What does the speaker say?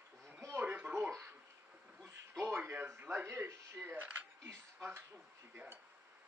В море брошусь, густое, зловещее, и спасу тебя.